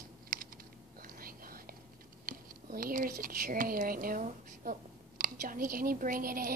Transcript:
Oh my god. Well, here's a tray right now. Oh, Johnny, can you bring it in?